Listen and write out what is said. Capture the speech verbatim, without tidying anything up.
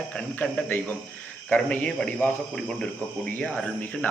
கண் கண்ட தெய்வம், கருணையே வடிவாக குடிகொண்டிருக்கக்கூடிய அருள்மிகு.